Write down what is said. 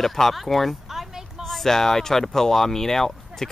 Of popcorn. So I tried to put a lot of meat out to